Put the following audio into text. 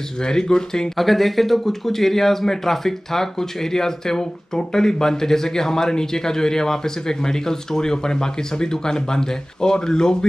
Very good thing. अगर देखें तो कुछ कुछ एरियाज में ट्रैफिक था, कुछ एरियाज थे वो टोटली बंद थे। जैसे कि हमारे नीचे का जो एरिया वहाँ पे सिर्फ एक मेडिकल स्टोर ही ओपन है, बाकी सभी दुकानें बंद है और लोग भी।